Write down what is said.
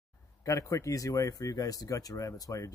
Got a quick, easy way for you guys to gut your rabbits while you're